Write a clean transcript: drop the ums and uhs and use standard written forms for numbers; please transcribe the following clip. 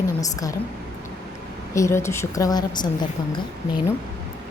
నమస్కారం. ఈరోజు శుక్రవారం సందర్భంగా నేను.